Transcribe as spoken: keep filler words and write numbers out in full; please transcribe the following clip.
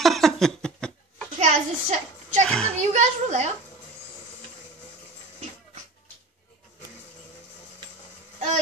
Okay, I was just check, checking if you guys were there. Uh,